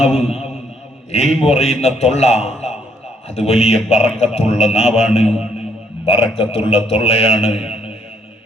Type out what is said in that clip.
നാവ്, ഇൽമു പറയുന്ന തൊള്ള, അത് വലിയ ബറക്കത്തുള്ള നാവാണ്, ബറക്കത്തുള്ള തൊള്ളയാണ്.